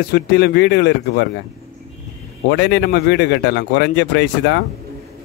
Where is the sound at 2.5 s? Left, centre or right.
Left.